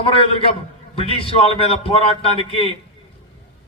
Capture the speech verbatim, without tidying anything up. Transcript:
సమరయోధులుగా British వాళ్ళ మీద పోరాటానికి.